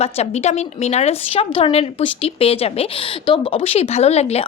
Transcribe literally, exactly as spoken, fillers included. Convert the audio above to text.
বাচ্চা vitamin, minerals সব ধরনের পুষ্টি পেয়ে যাবে। তো অবশ্যই ভালো লাগলে।